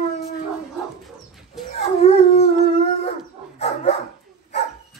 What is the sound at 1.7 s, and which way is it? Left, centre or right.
Howl, centre.